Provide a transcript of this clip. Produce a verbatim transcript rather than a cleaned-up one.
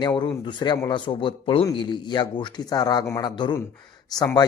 वरून दुसऱ्या मुलासोबत पळून गेली. या गोष्टीचा राग मनात धरून संभाजी.